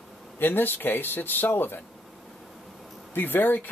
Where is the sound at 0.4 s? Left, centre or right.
Left.